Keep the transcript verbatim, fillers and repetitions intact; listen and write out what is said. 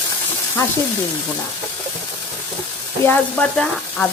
হাঁসের ডিম ভুনা। পেঁয়াজ বাটা, আদা।